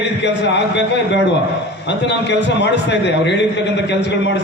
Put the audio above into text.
ಹೇಳಿದ ಕೆಲಸ ಆಗ್ಬೇಕಾ ಬೇಡವಾ ಅಂತ ನಾನು ಕೆಲಸ ಮಾಡಿಸ್ತಾ ಇದ್ದೆ. ಅವ್ರು ಹೇಳಿರ್ತಕ್ಕಂಥ ಕೆಲಸಗಳು ಮಾಡಿಸ್ತಾ.